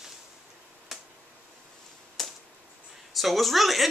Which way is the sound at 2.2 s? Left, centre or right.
Centre.